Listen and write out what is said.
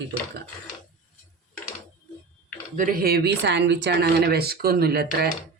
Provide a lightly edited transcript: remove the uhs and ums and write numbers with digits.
കൊടുക്കുക. ഇതൊരു ഹെവി സാൻഡ്വിച്ചാണ്, അങ്ങനെ വിശക്കൊന്നുമില്ല അത്ര.